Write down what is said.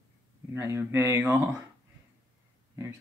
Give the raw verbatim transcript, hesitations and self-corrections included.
You got your bagel. Here's